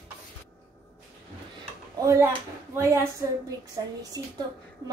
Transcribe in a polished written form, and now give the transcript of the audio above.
Hola, voy a hacer pizza. Necesito.